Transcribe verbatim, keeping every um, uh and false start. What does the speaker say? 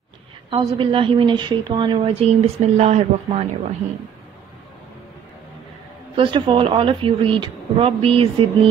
Auzu billahi minash shaitanir rajeem. Bismillahir Rahmanir Rahim. First of all, all of you read Rabbi Zidni.